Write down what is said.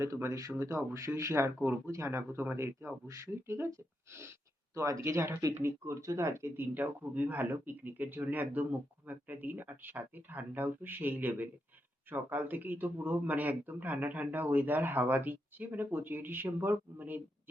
তোমাদের সঙ্গে তো অবশ্যই শেয়ার করব, জানাবো তোমাদেরকে অবশ্যই, ঠিক আছে? তো আজকে যারা পিকনিক করছো, তো আজকের দিনটাও খুবই ভালো পিকনিকের জন্য, একদম মোক্ষম একটা দিন। আর সাথে ঠান্ডাও তো সেই লেভেলে, সকাল থেকেই তো পুরো মানে একদম ঠান্ডা ঠান্ডা ওয়েদার, হাওয়া দিচ্ছে, মানে 25শে ডিসেম্বর মানে।